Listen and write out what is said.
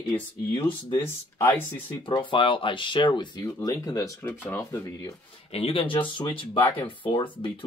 Is use this ICC profile I share with you, link in the description of the video, and you can just switch back and forth between.